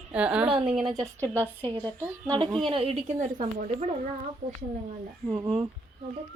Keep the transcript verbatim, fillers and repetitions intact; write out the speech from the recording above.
ഇവിടെ വന്നിങ്ങനെ just bless ചെയ്തിട്ട് നടുക്കിങ്ങനെ ഇടിക്കുന്ന ഒരു സംഭവമുണ്ട്. ഇവിടെ അല്ല, ആ പോർഷനിലെങ്ങാണ്ട്. ഉം, ഉം. അത്.